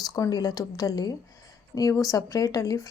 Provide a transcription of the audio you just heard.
ಹುರ್ಸ್ಕೊಂಡಿಲ್ಲ ತುಪ್ಪದಲ್ಲಿ. ನೀವು ಸಪ್ರೇಟಲ್ಲಿ.